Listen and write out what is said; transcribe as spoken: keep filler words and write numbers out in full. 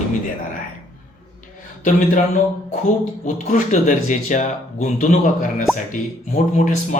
मी देणार आहे. तर मित्रांनो, खूप उत्कृष्ट दर्जेच्या गुंतवणुका करण्यासाठी मोठमोठे स्मार्ट.